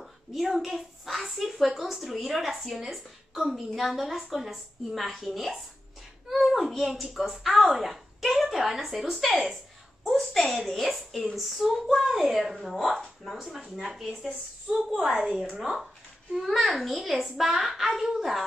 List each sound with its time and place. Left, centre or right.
0.0 s a woman's voice: centre
15.5 s speech: centre
16.3 s a woman's voice: centre